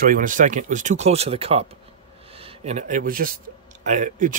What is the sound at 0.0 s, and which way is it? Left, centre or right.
Speech, right.